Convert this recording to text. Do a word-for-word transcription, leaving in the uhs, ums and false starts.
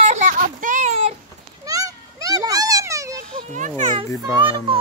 Le a bér! Ne, ne, ne, megyek. Ordibálnak.